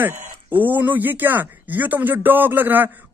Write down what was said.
Oh no, ये क्या? ये तो मुझे डॉग लग रहा है।